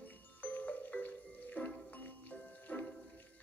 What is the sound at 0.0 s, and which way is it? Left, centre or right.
Music, left.